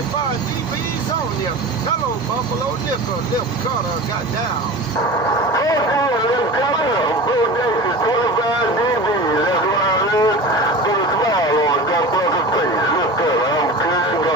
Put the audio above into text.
5 dBs on you. Hello, Buffalo Nickel, Lip Cutter got down. Lip Cutter, 25 dB, that's what I heard. Put a smile on the duck brother's face. Lip Cutter, I'm clear and gone.